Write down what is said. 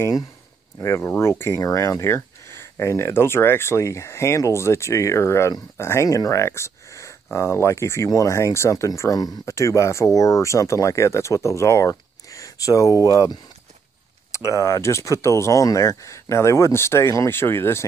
We have a Rural King around here, and those are actually handles that you, or hanging racks. Like if you want to hang something from a 2x4 or something like that, that's what those are. So just put those on there. Now they wouldn't stay. Let me show you this.